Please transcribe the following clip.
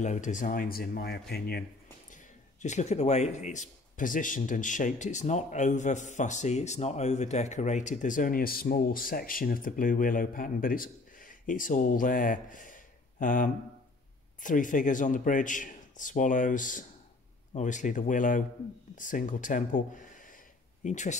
Designs, in my opinion. Just look at the way it's positioned and shaped. It's not over fussy, it's not over decorated. There's only a small section of the BlueWillow pattern, but it's all there. Three figures on the bridge, swallows, obviously the willow, single temple. Interesting.